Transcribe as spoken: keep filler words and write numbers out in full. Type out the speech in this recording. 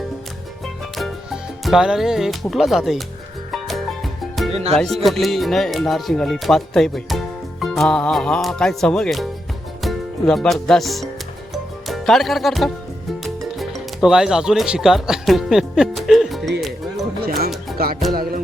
काय रे, हे कुठला जात आहे? राईस कुठली नाही, नारसिंगाली पाच टाईप आहे. हा हा हा काय चमक आहे जबरदस्त. काढ काढ काढ काढ. तो गाईज, अजून एक शिकार. काटा लागला.